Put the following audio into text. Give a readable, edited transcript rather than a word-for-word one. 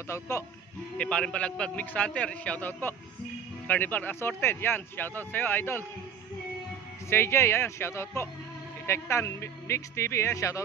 Shoutout po. Kay Paring Balagbag Mix Hunter, shoutout po. Carnival Assorted, yan, shoutout sa'yo, idol. CJ, ayan, shoutout po. Kay Tektan Mix TV, ayan, shoutout.